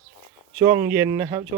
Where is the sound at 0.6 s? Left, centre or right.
Centre.